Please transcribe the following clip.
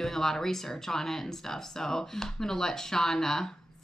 Doing a lot of research on it and stuff. So I'm gonna let Sean.